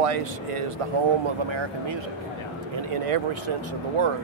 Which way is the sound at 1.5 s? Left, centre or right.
Right.